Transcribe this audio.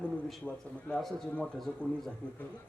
मी विश्वाचं म्हटलं असंच आहे, मोठ्याचं कोणी झालं तर.